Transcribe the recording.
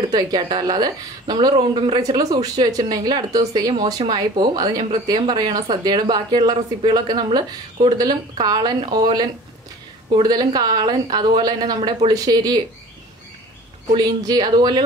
എടുത്ത് വയ്ക്കാം കേട്ടോ. അല്ലാതെ നമ്മൾ റൂം ടെമ്പറേച്ചറിൽ സൂക്ഷിച്ച് വെച്ചിട്ടുണ്ടെങ്കിൽ അടുത്ത ദിവസത്തേക്ക് മോശമായി പോകും. അത് ഞാൻ പ്രത്യേകം പറയണം. സദ്യയുടെ ബാക്കിയുള്ള റെസിപ്പികളൊക്കെ നമ്മൾ കൂടുതലും കാളൻ, ഓലൻ, കൂടുതലും കാളൻ, അതുപോലെ തന്നെ നമ്മുടെ പുളിശ്ശേരി, പുളിയിഞ്ചി അതുപോലെയുള്ള